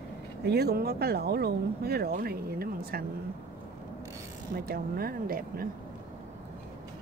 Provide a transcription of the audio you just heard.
Ở dưới cũng có cái lỗ luôn, mấy cái rổ này nó bằng sành mà trồng nó đang đẹp nữa.